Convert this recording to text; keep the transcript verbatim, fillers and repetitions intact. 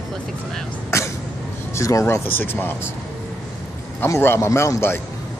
For six miles. She's gonna run for six miles. I'm gonna ride my mountain bike.